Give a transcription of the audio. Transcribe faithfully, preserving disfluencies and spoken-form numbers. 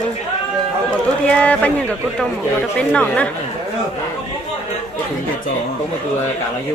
Bỏ tôi thì bao nhiêu cái cô trong một cái bên nọ nè. Có một.